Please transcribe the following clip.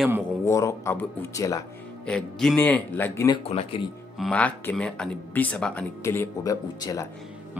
Mɔgɔ 6 a bɛ u cɛ la. Guinéen, la Guinée Conakry, maa 131, o bɛ u cɛ la.